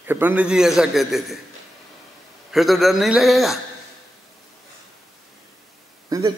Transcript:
कि पंडित जी ऐसा कहते थे, फिर तो डर नहीं लगेगा। नहीं तो।